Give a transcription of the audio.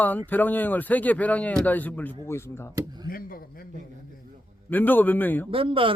배낭여행을 세계 배낭여행을 다니신 분을 보고 있습니다. 멤버가 몇 명이요? 멤버.